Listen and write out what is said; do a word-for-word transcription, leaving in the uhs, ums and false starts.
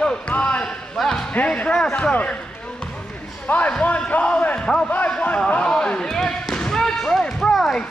Five. Left. Be aggressive. Five one, Colin. Help. Five one, Colin. Fry, Fry.